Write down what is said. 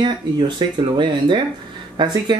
Y yo sé que lo voy a vender. Así que